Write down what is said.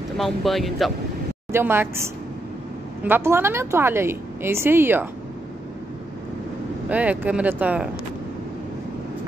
Tomar um banho, então. Deu Max. Não vai pular na minha toalha aí. É esse aí, ó. É, a câmera tá...